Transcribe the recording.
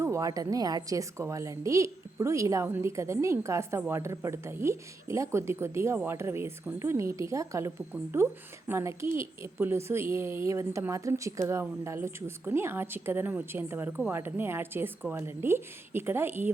వాటర్ని యాడ్ చేసుకోవాలండి. ఇప్పుడు ఇలా ఉంది కదండి, ఇంకాస్త వాటర్ పడతాయి. ఇలా కొద్ది కొద్దిగా వాటర్ వేసుకుంటూ నీట్గా కలుపుకుంటూ మనకి పులుసు ఎంత మాత్రం చిక్కగా ఉండాలో చూసుకుని ఆ చిక్కదనం వచ్చేంత వరకు వాటర్ని యాడ్ చేసుకోవాలండి. ఇక్కడ ఈ